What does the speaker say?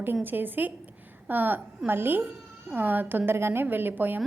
Boating చేసి మళ్ళీ తొందరగానే వెళ్ళిపోయాము.